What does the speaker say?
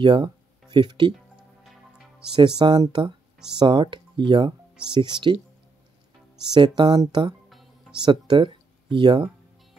या 50, sessanta 60 या 60, settanta 70 या।